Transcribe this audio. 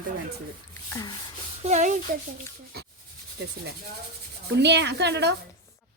കാണിച്ചത്. രസില്ലേ ഉണ്ണിയെ? അനക്ക് കണ്ടോ?